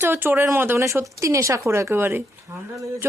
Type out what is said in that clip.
চোরের মতো, মানে সত্যি নেশাখোর একেবারে।